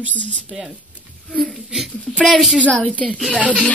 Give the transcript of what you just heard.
Što sam se prijavio. Previše žalite. Da.